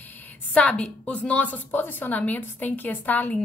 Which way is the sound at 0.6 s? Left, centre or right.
Left.